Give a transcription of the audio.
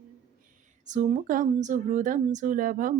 సుముఖం సుహృదం సులభం.